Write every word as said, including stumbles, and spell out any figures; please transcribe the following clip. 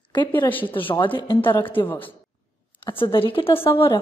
Kaip įrašyti žodį interaktyvus? Atsidarykite savo.